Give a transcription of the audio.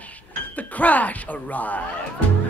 The crash arrived.